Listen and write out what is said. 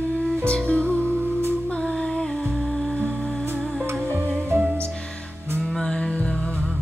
Into my eyes, my love.